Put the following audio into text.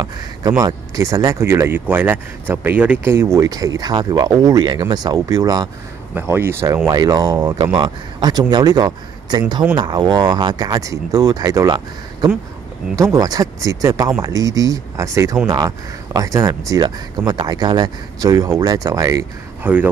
咁啊，其實呢，佢越嚟越貴呢，就俾咗啲機會其他，譬如話 Orient 咁嘅手錶啦，咪可以上位咯。咁啊，仲有呢個淨 Tona 喎嚇，價錢都睇到啦。咁唔通佢話7折，即係包埋呢啲啊四 Tona？唉，真係唔知啦。咁啊，大家呢，最好呢就係去到。